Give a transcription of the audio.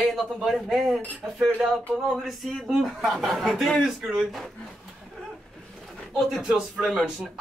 At han bare: "Man, jeg føler jeg er på den andre siden." Det husker du. Og til tross for den munchen.